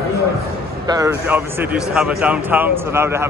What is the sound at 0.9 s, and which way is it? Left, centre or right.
Speech, centre.